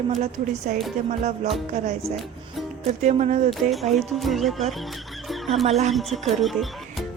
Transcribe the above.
मला थोडी साईड दे, मला व्लॉग करायचा आहे. तर ते म्हणत होते, बाई तू तुझं कर, आम्हाला आमचं करू दे.